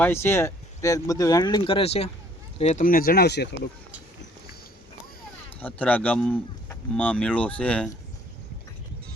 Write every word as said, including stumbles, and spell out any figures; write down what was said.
ભાઈ છે તે બધું હેન્ડલિંગ કરે છે, તો એ તમને જણાવશે થોડુંક. થાથરા ગામમાં મેળો છે.